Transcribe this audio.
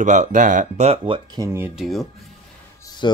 About that, but what can you do? So.